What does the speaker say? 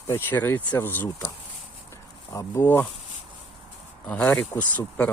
Печериця взута або Агарикус.